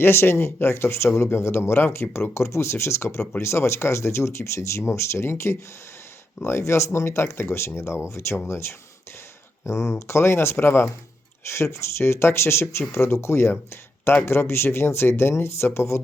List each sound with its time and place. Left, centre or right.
0.0 s speech: left